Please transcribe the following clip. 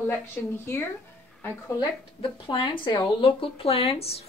Collection here. I collect the plants. They are all local plants.